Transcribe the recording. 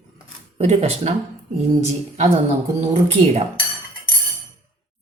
ഒരു കഷ്ണം ഇഞ്ചി, അതൊന്ന് നമുക്ക് നുറുക്കിയിടാം.